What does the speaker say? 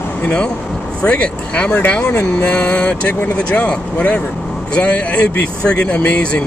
You know, frig it, hammer down and take one to the jaw, whatever. Because it'd be friggin' amazing.